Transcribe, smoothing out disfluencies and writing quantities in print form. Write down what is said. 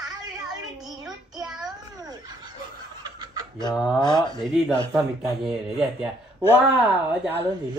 Yog Daddy los txog Meskas ces Daddy hais tias, wow, ua cas lub ntxim hlub.